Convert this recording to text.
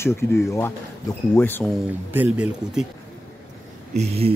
Ki deyò a, donk ou wè se yon bèl bèl kote. E.